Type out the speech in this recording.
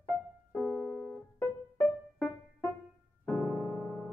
(no speech)